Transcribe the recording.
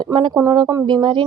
মানে কোনো রকম বিমারি।